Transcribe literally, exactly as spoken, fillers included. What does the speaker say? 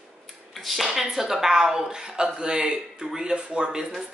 Shipping took about a good three to four business